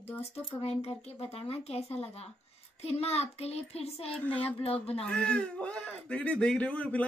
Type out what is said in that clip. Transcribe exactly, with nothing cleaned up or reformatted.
दोस्तों कमेंट करके बताना कैसा लगा, फिर मैं आपके लिए फिर से एक नया ब्लॉग बनाऊंगी। देख रहे देख रहे हो।